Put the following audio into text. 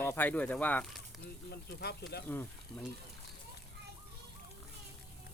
ออภัยด้วยแต่ว่า มันสุภาพสุดแล้ว มัน